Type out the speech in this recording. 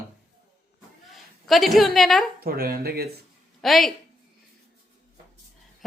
कधी ठेवून देणार? थोड्या वेळाने लगेच. ऐ.